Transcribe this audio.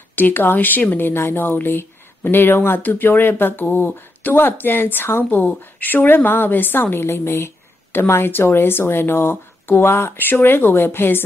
ဒီကောင်ရှေ့မနေနိုင်တော့ဘူးလေ။မနေ့တုန်းကသူပြောတဲ့ဘက်ကို သူကပြန်ချောင်းဖို့ရှိုထဲမှာပဲစောင့်နေလိမ့်မယ်။တမိုင်ကျော်ရဲဆိုရင်တော့ကိုကရှိုထဲကိုပဲဖဲ။